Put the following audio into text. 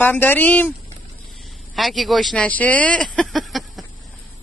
هم داریم، هر کی گشنشه.